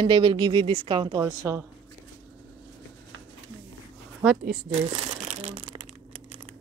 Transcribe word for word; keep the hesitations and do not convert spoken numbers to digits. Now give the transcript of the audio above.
And they will give you discount also. What is this?